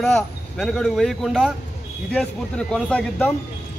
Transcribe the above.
వెనకడుగు వేయకుండా ఇదే స్ఫూర్తిని కొనసాగిద్దాం.